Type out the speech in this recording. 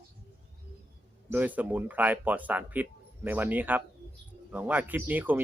โดยสมุนไพรปลอดสารพิษในวันนี้ครับ หวังว่าคลิปนี้คงมี